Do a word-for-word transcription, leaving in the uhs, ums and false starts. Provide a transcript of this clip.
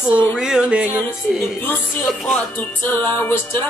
For a real nigga. If you see a boy through till I wish that I.